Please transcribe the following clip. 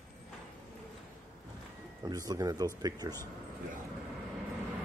I'm just looking at those pictures. Yeah.